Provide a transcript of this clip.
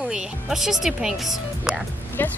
Let's just do pinks. Yeah. I guess.